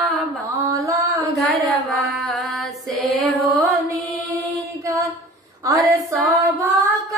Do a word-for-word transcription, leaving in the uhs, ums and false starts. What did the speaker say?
माला घरवा से हो निकल, अरे सभा।